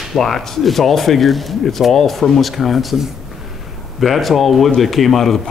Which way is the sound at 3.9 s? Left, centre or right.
Centre.